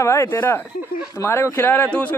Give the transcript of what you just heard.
भाई तेरा, तुम्हारे को खिला रहा है, तू उसको।